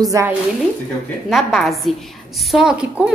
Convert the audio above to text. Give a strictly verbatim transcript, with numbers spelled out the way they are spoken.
Usar ele Você quer o quê? Na base. Só que como